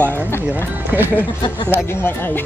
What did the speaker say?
Yeah. Laging may ID.